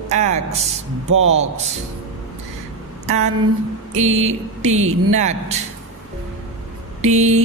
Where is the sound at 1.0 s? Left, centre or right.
Right.